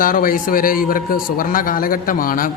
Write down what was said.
വയസ്സ് വരെ ഇവർക്ക് സുവർണ കാലഘട്ടമാണ്.